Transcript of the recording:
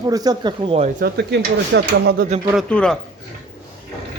Поросятка ховається. От таким поросяткам треба температура.